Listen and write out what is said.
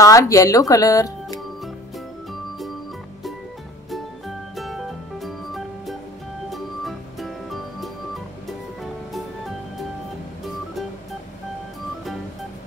Dark yellow color.